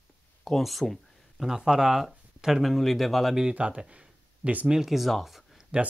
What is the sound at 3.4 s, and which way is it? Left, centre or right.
Speech, right.